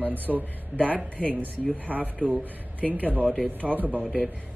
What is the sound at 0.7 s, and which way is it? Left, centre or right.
Speech, left.